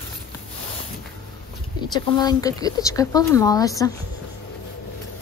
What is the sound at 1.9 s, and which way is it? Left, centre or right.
Speech, centre.